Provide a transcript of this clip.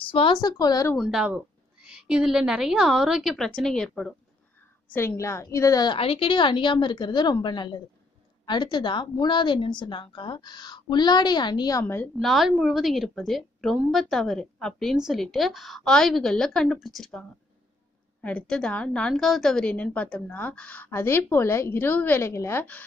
சுவாச கோளாறு உண்டாகும். இதுல நிறைய ஆரோக்கிய பிரச்சனை ஏற்படும். சரிங்களா? இதை அடிக்கடி அணியாம இருக்கிறது ரொம்ப நல்லது. அடுத்ததா மூணாவது என்னன்னு சொன்னாக்கா, உள்ளாடை அணியாமல் நாள் முழுவதும் இருப்பது ரொம்ப தவறு அப்படின்னு சொல்லிட்டு ஆய்வுகள்ல கண்டுபிடிச்சிருக்காங்க. அடுத்ததா நான்காவது தவறு என்னன்னு பார்த்தோம்னா, அதே போல இரவு வேளைகளை